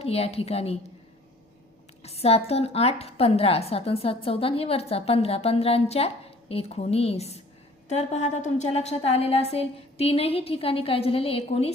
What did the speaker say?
या ठिकाणी 7 अन 8 15, 7 अन 7 14, हे वरचा 15, 15 आणि 4 19. तर पाहता तुमच्या लक्षात आलेलं असेल, तीनही ठिकाणी काय झालेले? 19.